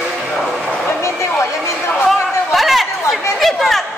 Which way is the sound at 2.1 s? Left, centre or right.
Centre.